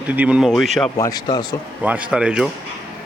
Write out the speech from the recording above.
પ્રતિદિ મનમાં હોય છે, આપ વાંચતા હશો, વાંચતા રહેજો.